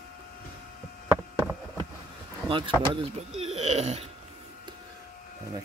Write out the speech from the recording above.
I like spiders, but yeah. And I